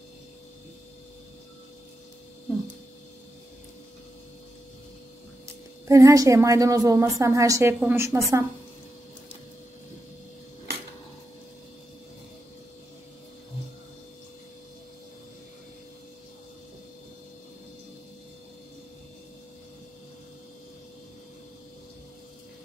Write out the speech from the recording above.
Ben her şeye maydanoz olmasam, her şeye konuşmasam.